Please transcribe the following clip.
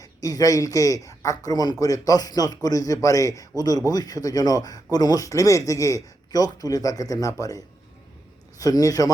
ইসরায়েলকে আক্রমণ করে তছনছ করে দিতে পারে, ওদের ভবিষ্যতে যেন কোনো মুসলিমের দিকে চোখ তুলে তাকাতে না পারে। সুন্নি সমাজ।